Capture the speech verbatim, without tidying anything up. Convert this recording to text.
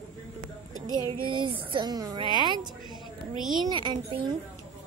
There is some red, green and pink.